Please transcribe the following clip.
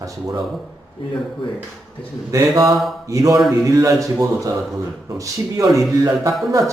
다시 뭐라고? 1년 후에 대출. 내가 1월 1일 날 집어넣었잖아, 돈을. 그럼 12월 1일 날 딱 끝났지.